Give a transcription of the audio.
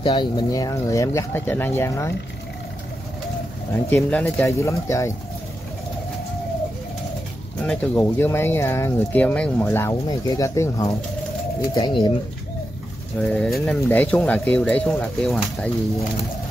Chơi mình nghe người em gắt ở trên An Giang nói, con chim đó nó chơi dữ lắm chơi, nó cho gù với mấy người kia, mấy con mồi Lào mấy người kia cả tiếng hồ để trải nghiệm. Rồi đến em để xuống là kêu, để xuống là kêu à, tại vì.